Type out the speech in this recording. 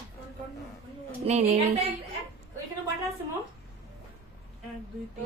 নে নে নে। ওইখানে কটা আছে মো? 1 2 3।